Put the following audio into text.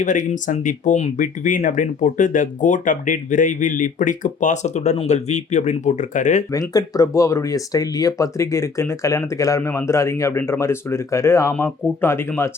அனைவரையும் சந்திப்போம் பிட்வீன் அப்படின்னு போட்டு த கோட் அப்டேட் விரைவில், இப்படிக்கு பாசத்துடன் உங்கள் விபி அப்படின்னு போட்டிருக்காரு. வெங்கட் பிரபு அவருடைய ஸ்டைல்லையே பத்திரிகை இருக்குன்னு கல்யாணத்துக்கு எல்லாருமே வந்துடாதீங்க அப்படின்ற மாதிரி சொல்லியிருக்காரு. ஆமா, கூட்டம் அதிகமாச்சு.